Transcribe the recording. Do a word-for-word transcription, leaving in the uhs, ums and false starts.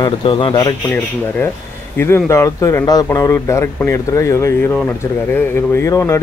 எடுத்தது தான் டைரக்ட் பண்ணி எடுத்திருந்தார். இது இந்த அடுத்து ரெண்டாவது படம் அவருக்கு டைரக்ட் பண்ணி எடுத்திருக்காரு. இதில் ஹீரோ நடிச்சிருக்காரு. இது ஹீரோ நடி.